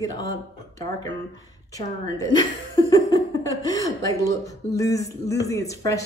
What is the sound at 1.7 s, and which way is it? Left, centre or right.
Speech, centre.